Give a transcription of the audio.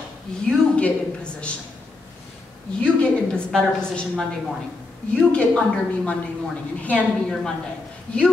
You get in position. You get in better position Monday morning. You get under me Monday morning and hand me your Monday. You